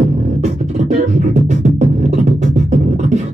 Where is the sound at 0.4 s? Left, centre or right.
Right.